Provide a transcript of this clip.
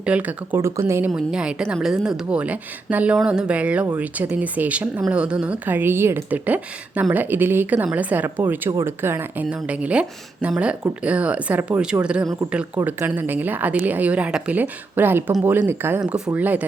കുട്ടികൾക്കൊക്കെ കൊടുക്കുന്നതിന് മുന്നായിട്ട് നമ്മളിതൊന്ന് ഇതുപോലെ നല്ലോണം ഒന്ന് വെള്ളം ഒഴിച്ചതിന് ശേഷം നമ്മൾ ഇതൊന്ന് കഴുകിയെടുത്തിട്ട് നമ്മൾ ഇതിലേക്ക് നമ്മൾ സിറപ്പ് ഒഴിച്ച് കൊടുക്കുകയാണ് എന്നുണ്ടെങ്കിൽ, നമ്മൾ സിറപ്പ് ഒഴിച്ച് കൊടുത്തിട്ട് നമ്മൾ കുട്ടികൾക്ക് കൊടുക്കുകയാണെന്നുണ്ടെങ്കിൽ അതിൽ ഈ ഒരു അടപ്പിൽ ഒരു അല്പം പോലും നിൽക്കാതെ നമുക്ക് ഫുള്ളായി.